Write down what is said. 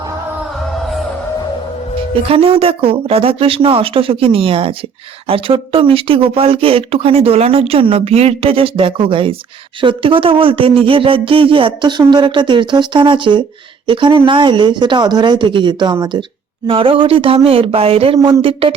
এখানেও দেখো রাধাকৃষ্ণ অষ্টসখী নিয়ে আছে। আর ছোট্ট মিষ্টি গোপালকে একটুখানি দোলানোর জন্য ভিড়টা জাস্ট দেখো গাইজ। সত্যি কথা বলতে নিজের রাজ্যেই যে এত সুন্দর একটা তীর্থস্থান আছে, এখানে না এলে সেটা অধরাই থেকে যেত আমাদের। নরহরি ধামের বাইরের মন্দিরটা।